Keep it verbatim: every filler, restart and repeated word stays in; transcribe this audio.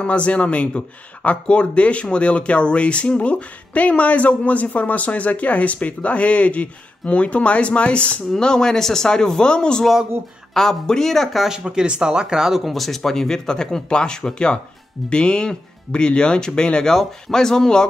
Armazenamento. A cor deste modelo, que é o Racing Blue. Tem mais algumas informações aqui a respeito da rede, muito mais, mas não é necessário. Vamos logo abrir a caixa, porque ele está lacrado, como vocês podem ver, está até com plástico aqui, ó, bem brilhante, bem legal. Mas vamos logo.